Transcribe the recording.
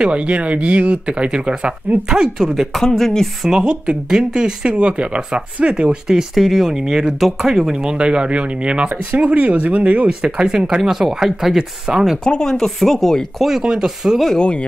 はいけない理由って書いてるからさ、タイトルで完全にスマホって限定してるわけやからさ、全てを否定しているように見える読解力に問題があるように見えます。SIM フリーを自分で用意して回線借りましょう。はい、解決。このコメントすごく多い。こういうコメントすごい多いんや。